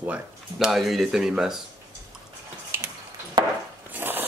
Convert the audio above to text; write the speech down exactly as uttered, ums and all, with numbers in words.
Ouais。ラー油入れてみます。